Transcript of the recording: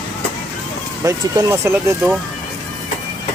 भाई, चिकन मसाला दे दो.